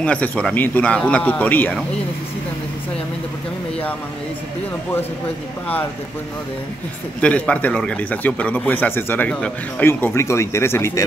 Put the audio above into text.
Un asesoramiento, una tutoría, ¿no? Ellos necesitan necesariamente, porque a mí me llaman, me dicen, pero yo no puedo ser juez ni parte, pues, ¿no? De este Tú eres parte de la organización, pero no puedes asesorar. No, no. Hay un conflicto de intereses literal.